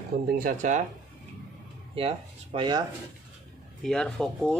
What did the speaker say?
Gunting saja ya, supaya biar fokus.